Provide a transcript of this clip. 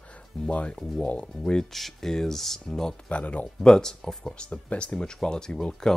my wall, which is not bad at all. But of course, the best image quality will come